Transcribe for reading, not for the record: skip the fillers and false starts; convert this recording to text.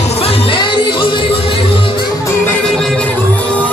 Very good, very good, very good. Very, very, very, very good.